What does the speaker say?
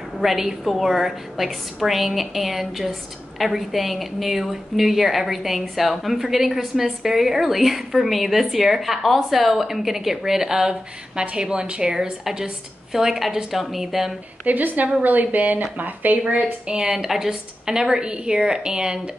Ready for like spring and just everything new, new year, everything. So I'm forgetting Christmas very early for me this year. I also am gonna get rid of my table and chairs. I just feel like I just don't need them. They've just never really been my favorite, and I never eat here, and